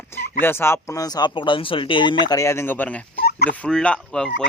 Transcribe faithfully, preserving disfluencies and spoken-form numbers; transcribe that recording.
இதை சாப்பிடணும் சாப்பிடக்கூடாதுன்னு சொல்லிட்டு எதுவுமே கிடையாதுங்க. பாருங்கள், இது ஃபுல்லாக.